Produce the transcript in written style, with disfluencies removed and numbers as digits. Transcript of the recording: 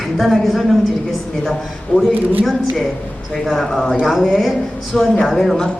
간단하게 설명드리겠습니다. 올해 6년째 저희가 수원 야외 음악